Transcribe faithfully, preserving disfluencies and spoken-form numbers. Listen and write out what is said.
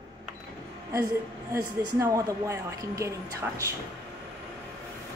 As it, as there's no other way I can get in touch.